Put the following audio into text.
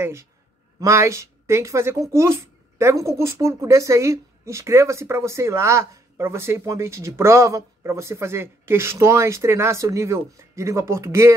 Mas tem que fazer concurso. Pega um concurso público desse aí, inscreva-se para você ir lá, para você ir para um ambiente de prova, para você fazer questões, treinar seu nível de língua portuguesa.